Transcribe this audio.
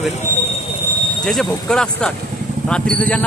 जे जे भुक्कड असतात रात्रीचं ज्यांना.